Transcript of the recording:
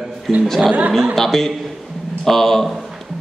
Di saat ini, tapi.